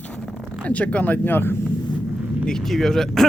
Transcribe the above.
НЧК на днях. Не хотів я вже.